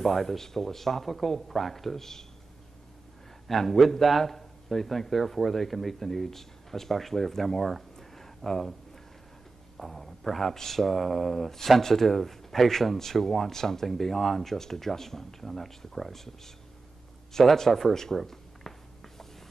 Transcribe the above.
By this philosophical practice, and with that, they think therefore they can meet the needs, especially if they're more perhaps sensitive patients who want something beyond just adjustment, and that's the crisis. So that's our first group.